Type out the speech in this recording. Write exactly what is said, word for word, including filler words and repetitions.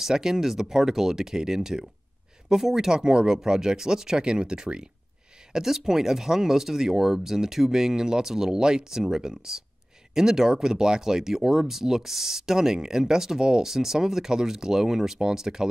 Second is the particle it decayed into. Before we talk more about projects, let's check in with the tree. At this point, I've hung most of the orbs and the tubing and lots of little lights and ribbons. In the dark with a black light, the orbs look stunning, and best of all, since some of the colors glow in response to color